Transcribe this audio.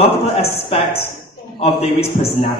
Multiple aspects of David's personality.